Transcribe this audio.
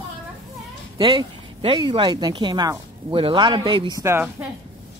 They like then came out with a lot of baby stuff.